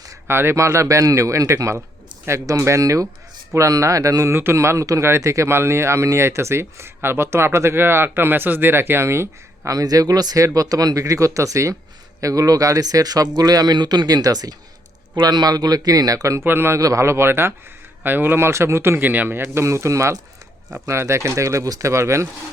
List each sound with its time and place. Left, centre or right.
0.3 s speech: right
9.7 s speech: right
15.1 s speech: right
16.4 s speech: right
16.8 s speech: right
19.4 s speech: right